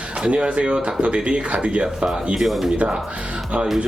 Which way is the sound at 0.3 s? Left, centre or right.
Right.